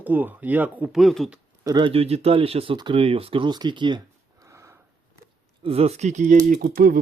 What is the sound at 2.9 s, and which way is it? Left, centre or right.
Speech, right.